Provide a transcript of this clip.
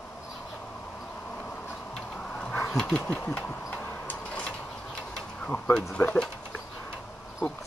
On fait du balai. Au petit.